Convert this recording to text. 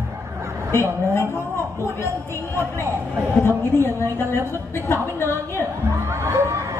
นี่ ไม่โกหกพูดเรื่องจริงหมดแหละ ไปทำงี้ได้ยังไงกันแล้วก็เป็นสาวเป็นนางเนี่ย